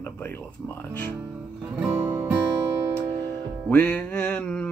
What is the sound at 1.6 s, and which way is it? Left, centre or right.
Music, centre.